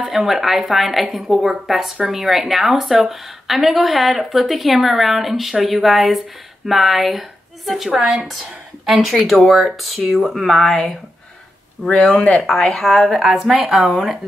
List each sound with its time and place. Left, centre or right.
0.1 s a woman's voice: centre
11.9 s speech: left
12.4 s a woman's voice: centre